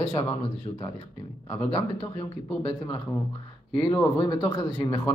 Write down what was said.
שעברנו איזשהו תהליך פנימי. אבל גם בתוך יום כיפור בעצם אנחנו כאילו עוברים בתוך איזושהי מכונה.